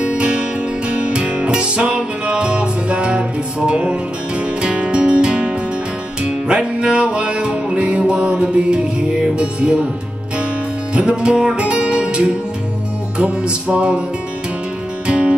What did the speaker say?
I've sung enough of that before. Right now I only want to be here with you when the morning dew comes falling.